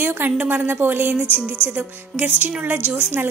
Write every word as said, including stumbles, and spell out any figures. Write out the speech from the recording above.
കണ്ടുമറന്ന പോലെയെന്ന് ചിന്തിച്ചതും ഗസ്റ്റിനുള്ള juice നൽകാൻ.